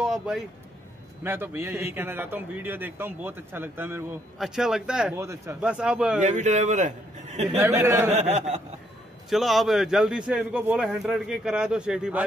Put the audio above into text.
आप भाई? मैं तो भैया यही कहना चाहता हूँ, वीडियो देखता हूँ, बहुत अच्छा लगता है मेरे को। अच्छा लगता है? बहुत अच्छा। बस अब ये भी ड्राइवर है। चलो अब जल्दी से इनको बोलो 100 के करा दो सेठी भाई।